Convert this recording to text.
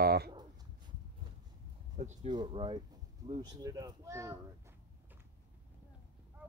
Let's do it right. Loosen it up, center it.